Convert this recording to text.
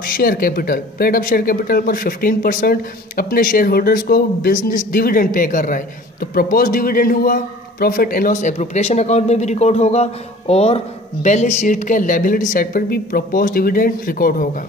Share capital, paid up share capital पर 15% अपने share holders को business dividend pay कर रहा है। तो प्रपोज डिविडेंड हुआ, profit and loss appropriation account में भी रिकॉर्ड होगा और बैलेंस शीट के लायबिलिटी साइड पर भी propose dividend record होगा।